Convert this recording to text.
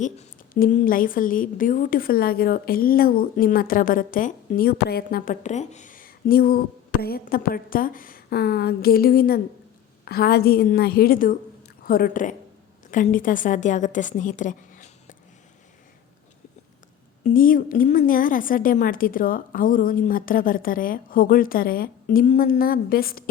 ನಿಮ್ಮ ಲೈಫಲ್ಲಿ ಬ್ಯೂಟಿಫುಲ್ ಆಗಿರೋ ಎಲ್ಲವೂ ನಿಮ್ಮ ಹತ್ರ ಬರುತ್ತೆ. ನೀವು ಪ್ರಯತ್ನ ಪಟ್ಟರೆ, ನೀವು ಪ್ರಯತ್ನ ಪಡ್ತಾ ಗೆಲುವಿನ ಹಾದಿಯನ್ನು ಹಿಡಿದು ಹೊರಟ್ರೆ ಖಂಡಿತ ಸಾಧ್ಯ ಆಗುತ್ತೆ ಸ್ನೇಹಿತರೆ. ನೀವು ನಿಮ್ಮನ್ನು ಯಾರು ಅಸಡ್ಡೆ ಮಾಡ್ತಿದ್ರೋ ಅವರು ನಿಮ್ಮ ಹತ್ರ ಬರ್ತಾರೆ, ಹೊಗಳ್ತಾರೆ, ನಿಮ್ಮನ್ನು ಬೆಸ್ಟ್.